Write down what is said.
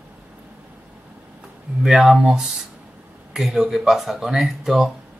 Veamos qué es lo que pasa con esto.